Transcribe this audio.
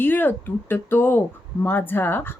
तीळ तुटतो माझा.